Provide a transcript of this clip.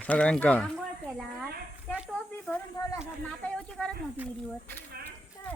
सगळ्यांका. आंघोळ केला, त्या टोप बी भरून ठेवला असत ना, आता येऊची गरज नव्हती विहिरीवर.